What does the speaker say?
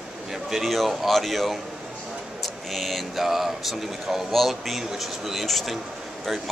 We have video, audio, and something we call a wallet bean, which is really interesting, very